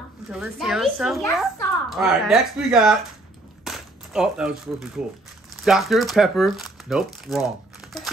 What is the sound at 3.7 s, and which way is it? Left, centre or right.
Cap gun, centre.